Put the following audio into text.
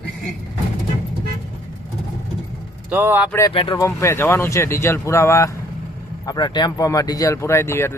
તો આપણે પેટ્રોલ પંપે જવાનું છે ડીઝલ પુરાવા. આપણા ટેમ્પોમાં ડીઝલ પુરાવી દઈએ એટલે.